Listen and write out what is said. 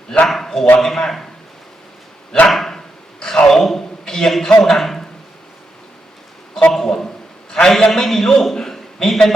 รักผัวให้มาก รักเขาเพียงเท่านั้น ครอบครัว ใครยังไม่มีลูก มีเป็น